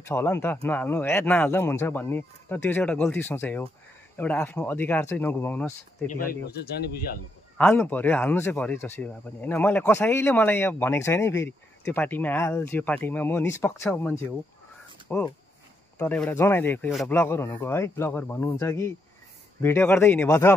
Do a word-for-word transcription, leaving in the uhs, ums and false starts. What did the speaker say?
छ होला नि त, नहाल्नु ए नहाल्दा पनि हुन्छ भन्ने, तर त्यो चाहिँ एउटा गल्ती सोचाइ हो। एउटा आफ्नो अधिकार चाहिँ नगुमाउनुहोस्, त्यति खालि हो। नेपाली भोट चाहिँ जानी बुझी हाल्नु पर्यो। हाल्नु पऱ्यो, हाल्नु चाहिँ पऱ्यो जसरी भए पनि होइन। मलाई कसैले मलाई यहाँ भनेको छैन है फेरि त्यो पार्टीमा हाल, त्यो पार्टीमा, म निष्पक्ष मान्छे हो हो। तर एउटा जनाइदिएको एउटा ब्लगर हुनुको है, ब्लगर भन्नुहुन्छ कि भिडियो गर्दै हिँड्ने भद्र।